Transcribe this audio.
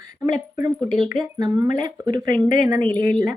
നമ്മളെപ്പോഴും കുട്ടികൾക്ക് നമ്മളെ ഒരു ഫ്രണ്ട് എന്ന നിലയിലുള്ള.